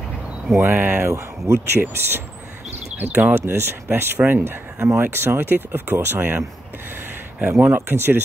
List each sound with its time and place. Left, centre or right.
0.6 s speech: right
1.1 s speech: right
7.5 s speech: right